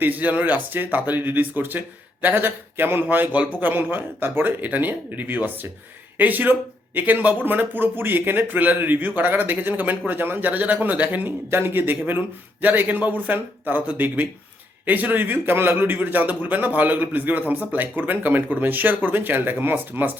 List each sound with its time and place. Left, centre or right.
0.0 s a man's voice: right